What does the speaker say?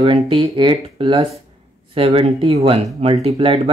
78 plus 71 multiplied by.